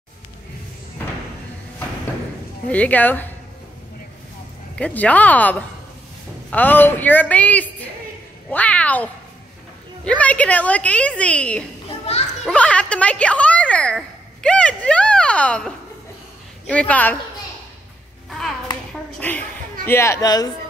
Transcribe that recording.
There you go. Good job. Oh, you're a beast. Wow. You're making it look easy. We're going to have to make it harder. Good job. Give me 5. Oh, it hurts. Yeah, it does.